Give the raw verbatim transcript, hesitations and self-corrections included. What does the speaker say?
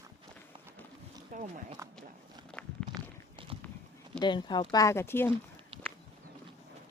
เป้าหมายของเรา เดินเขาป่ากระเทียม